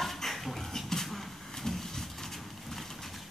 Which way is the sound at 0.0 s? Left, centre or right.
Centre.